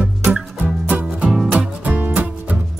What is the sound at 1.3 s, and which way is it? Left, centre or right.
Music, centre.